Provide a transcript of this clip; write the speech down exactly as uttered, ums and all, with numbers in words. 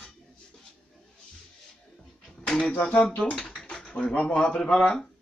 Y mientras tanto, pues vamos a preparar.